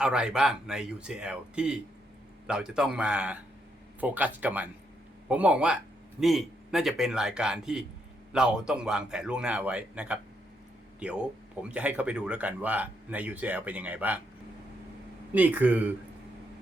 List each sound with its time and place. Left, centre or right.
0.0 s speech: centre
15.4 s speech: centre